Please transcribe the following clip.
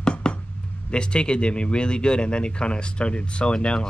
This ticket did me really good, and then it kind of started slowing down.